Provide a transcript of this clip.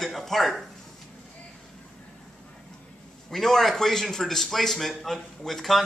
Apart. We know our equation for displacement with